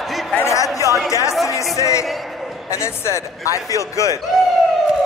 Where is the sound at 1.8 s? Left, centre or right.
Left.